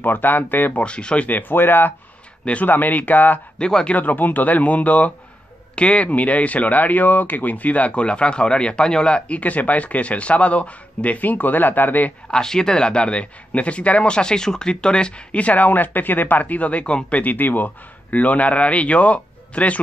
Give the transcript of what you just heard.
Importante, por si sois de fuera, de Sudamérica, de cualquier otro punto del mundo, que miréis el horario, que coincida con la franja horaria española y que sepáis que es el sábado de 5 de la tarde a 7 de la tarde. Necesitaremos a 6 suscriptores y será una especie de partido de competitivo. Lo narraré yo, 3.